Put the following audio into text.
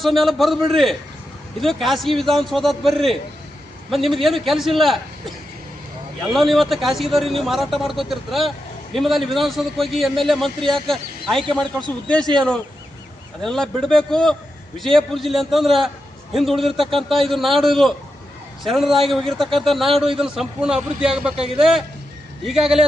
ಮೇಲೆ ಬರೆದು ಬಿಡ್ರಿ, ಇದು ಖಾಸಗಿ ವಿಧಾನಸೌಧ ಅಂತ ಬರ್ರಿ. ಮತ್ತು ನಿಮ್ದು ಏನು ಕೆಲಸ ಇಲ್ಲ, ಎಲ್ಲ ಇವತ್ತು ಖಾಸಗಿದವ್ರಿಗೆ ನೀವು ಮಾರಾಟ ಮಾಡ್ಕೋತಿರ್ತ್ರ. ನಿಮ್ಮದಲ್ಲಿ ವಿಧಾನಸೌಧಕ್ಕೆ ಹೋಗಿ MLA ಮಂತ್ರಿ ಯಾಕೆ ಆಯ್ಕೆ ಮಾಡಿ ಕಳ್ಸೋ ಉದ್ದೇಶ ಏನು? ಅದೆಲ್ಲ ಬಿಡಬೇಕು. ವಿಜಯಪುರ ಜಿಲ್ಲೆ ಅಂತಂದ್ರೆ ಹಿಂದುಳಿದಿರ್ತಕ್ಕಂಥ ಇದು ನಾಡು, ಇದು ಶರಣರಾಗಿ ಹೋಗಿರ್ತಕ್ಕಂಥ ನಾಡು. ಇದನ್ನು ಸಂಪೂರ್ಣ ಅಭಿವೃದ್ಧಿ ಆಗಬೇಕಾಗಿದೆ. ಈಗಾಗಲೇ.